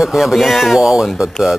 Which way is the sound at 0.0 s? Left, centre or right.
Centre.